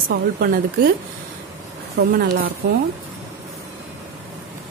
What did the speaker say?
Solve பண்ணதுக்கு ரொம்ப நல்லாயிருக்கும்.